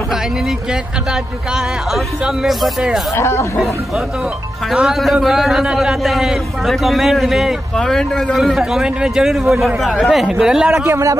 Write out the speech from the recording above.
Finally cake कटा चुका है, अब सब में बटेगा। और तो आप लोग भी खाना चाहते हैं तो कमेंट में जरूर बोलिएगा। कैमरा।